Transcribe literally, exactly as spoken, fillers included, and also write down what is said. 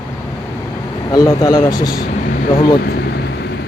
আল্লাহ তাআলার অশেষ রহমত।